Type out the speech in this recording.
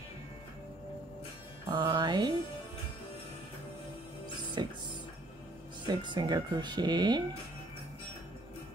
5, 6, 6 single crochet.